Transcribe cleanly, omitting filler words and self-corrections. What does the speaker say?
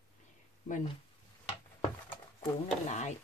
Mình cuộn nó lại.